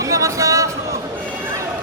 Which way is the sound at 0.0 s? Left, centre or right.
Right.